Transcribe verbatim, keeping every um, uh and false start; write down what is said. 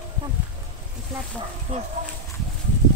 Come. It's not the here.